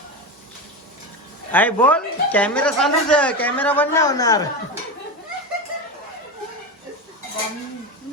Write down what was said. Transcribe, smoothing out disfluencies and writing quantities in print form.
आई बोल, कॅमेरा चालूच आहे, कॅमेरा बंद नाही होणार.